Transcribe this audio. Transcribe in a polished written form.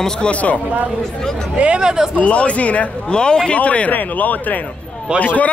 Musculação. Ei, meu Deus, LOLzinho, né? LOL quem treina? LOL é treino, LOL é treino. De